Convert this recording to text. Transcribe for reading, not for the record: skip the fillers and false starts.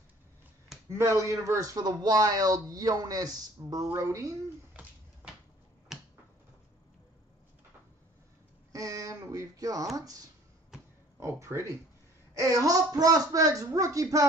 Metal Universe for the Wild, Jonas Brodin. And we've got, oh, pretty, a Hot Prospects rookie patch.